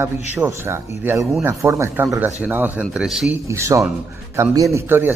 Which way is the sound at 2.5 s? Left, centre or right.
Right.